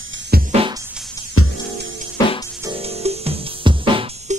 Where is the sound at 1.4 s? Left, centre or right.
Left.